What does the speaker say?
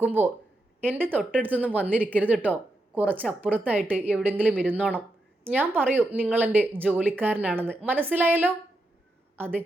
എന്റെ തൊട്ടടുത്തൊന്നും വന്നിരിക്കരുത് കേട്ടോ. കുറച്ചപ്പുറത്തായിട്ട് എവിടെങ്കിലും ഇരുന്നോണം. ഞാൻ പറയും നിങ്ങളെന്റെ ജോലിക്കാരനാണെന്ന്. മനസ്സിലായല്ലോ? അതെ.